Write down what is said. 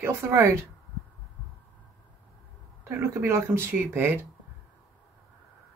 Get off the road. Don't look at me like I'm stupid.